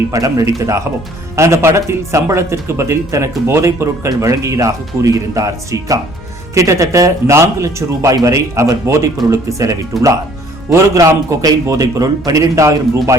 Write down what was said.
படம் நடித்ததாகவும் அந்த படத்தில் சம்பளத்திற்கு பதில் தனக்கு போதைப் பொருட்கள் வழங்கியதாக கூறியிருந்தார் ஸ்ரீகாந்த். கிட்டத்தட்ட 4 லட்சம் ரூபாய் வரை அவர் போதைப் பொருளுக்கு செலவிட்டுள்ளார். 1 கிராம் கொகைன் போதைப் பொருள் 12,000 ரூபாய்.